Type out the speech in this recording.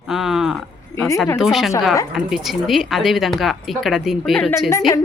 సంతోషంగా అనిపించింది. అదేవిధంగా ఇక్కడ దీని పేరు వచ్చేసి.